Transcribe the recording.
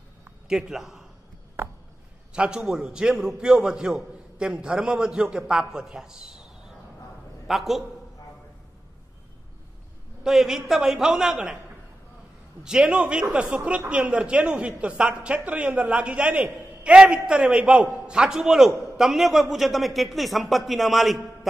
કેટલા? સાચું બોલો, જેમ રૂપિયો વધ્યો તેમ ધર્મ વધ્યો કે પાપ વધ્યા? પાકું? તો એ વિત્ત વૈભવ ના ગણાય. જેનું વિત્ત સુકૃતની અંદર, જેનું વિત્ત સાત ક્ષેત્રની અંદર લાગી જાય ને, એ વિત્ત ને વૈભવ. સાચું બોલો, તમને કોઈ પૂછે તમે કેટલી સંપત્તિના માલિક?